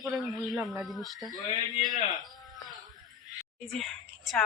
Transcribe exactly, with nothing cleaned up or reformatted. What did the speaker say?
করে আমি বুঝলাম না জিনিসটা। এই যে চা।